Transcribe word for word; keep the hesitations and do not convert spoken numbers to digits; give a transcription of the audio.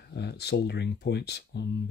uh, soldering points on.